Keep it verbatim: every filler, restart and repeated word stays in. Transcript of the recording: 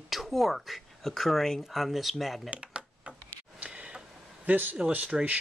Torque occurring on this magnet. This illustration.